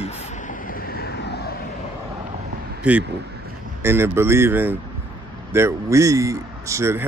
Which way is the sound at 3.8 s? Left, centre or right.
Centre.